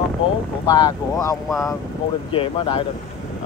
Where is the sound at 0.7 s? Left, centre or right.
Centre.